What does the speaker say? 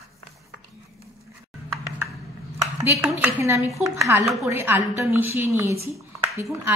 দেখুন, এখানে আমি খুব ভালো করে আলুটা মিশিয়ে নিয়েছি। দেখুন,